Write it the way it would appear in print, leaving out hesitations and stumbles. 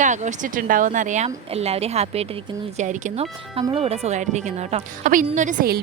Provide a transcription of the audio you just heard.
ആഘോഷിച്ചിട്ടുണ്ടാവുമെന്നറിയാം. എല്ലാവരും ഹാപ്പി ആയിട്ടിരിക്കുന്നു വിചാരിക്കുന്നു. നമ്മളും ഇവിടെ സുഖമായിട്ടിരിക്കുന്നു കേട്ടോ. അപ്പോൾ ഇന്നൊരു സെയിൽ.